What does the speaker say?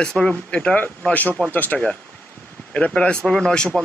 Price পড়বে এটা 950 টাকা। এটা প্রাইস পড়বে 950।